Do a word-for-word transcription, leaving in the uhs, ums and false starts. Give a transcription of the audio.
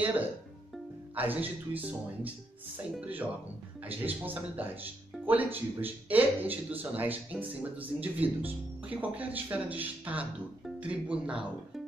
As instituições sempre jogam as responsabilidades coletivas e institucionais em cima dos indivíduos. Porque qualquer esfera de Estado, tribunal,